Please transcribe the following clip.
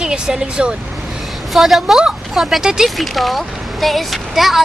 And selling zone. For the more competitive people, there are